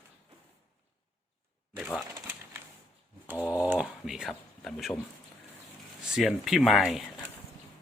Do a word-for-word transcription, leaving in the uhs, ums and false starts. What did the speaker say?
ได้พอ อ๋อ นี่ครับท่านผู้ชม เซียนพี่ไม้